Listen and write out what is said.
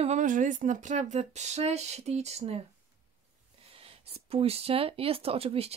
Wam, że jest naprawdę prześliczny. Spójrzcie, jest to oczywiście